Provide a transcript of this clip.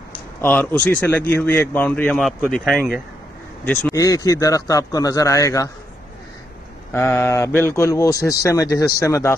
और उसी से लगी हुई एक बाउंड्री हम आपको दिखाएंगे जिसमें एक ही दरख्त आपको नज़र आएगा, बिल्कुल वो उस हिस्से में जिस हिस्से में।